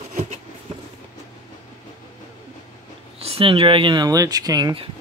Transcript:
Sin Dragon and Lich King.